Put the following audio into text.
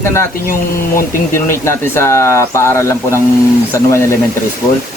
Na natin yung munting dinonate natin sa paaralan po ng San Juan Elementary School.